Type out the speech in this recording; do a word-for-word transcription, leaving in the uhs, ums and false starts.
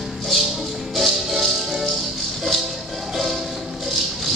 (no speech)